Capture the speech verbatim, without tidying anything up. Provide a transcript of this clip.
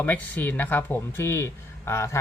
Machine นะครับผมที่อ่าทาง